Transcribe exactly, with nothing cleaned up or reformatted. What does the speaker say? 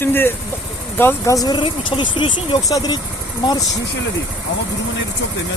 Şimdi gaz, gaz vererek mi çalıştırıyorsun yoksa direkt marş? Şimdi şöyle değil. Hava durumu neydi çok değil.